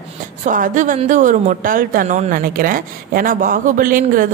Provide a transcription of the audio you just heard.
So அது வந்து ஒரு முட்டாள்தனம்னு நினைக்கிறேன். ஏன்னா பாகுபலிங்கிறது.